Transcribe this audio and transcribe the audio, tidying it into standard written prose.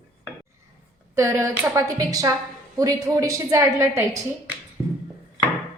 तर चपातीपेक्षा पुरी थोडीशी जाड लाटायची.